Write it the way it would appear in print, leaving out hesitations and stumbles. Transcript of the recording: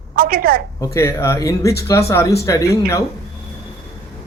Okay, sir. Okay, in which class are you studying now?